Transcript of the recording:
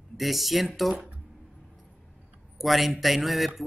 De 149.